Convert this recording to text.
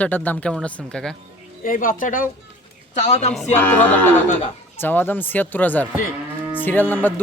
এটার দাম কেমন আছেন কাকা? এই বাচ্চাটাও চাওয়া দাম 76,000 টাকা কাকা। চাওয়া দাম 76,000। জি। Serial number.